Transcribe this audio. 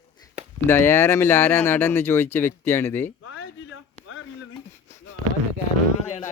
ദയാരമിൽ ആരാ നടന്ന് ചോദിച്ച വ്യക്തിയാണിത്.